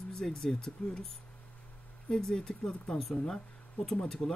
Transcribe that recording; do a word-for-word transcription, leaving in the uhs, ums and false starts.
Biz Exe'ye tıklıyoruz. Exe'ye tıkladıktan sonra otomatik olarak